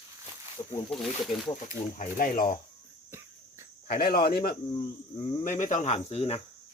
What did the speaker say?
ตระกูลพวกนี้จะเป็นพวกตระกูลไผ่ไร่รอ ไผ่ไร่รอนี่ ไม่ต้องถามซื้อนะ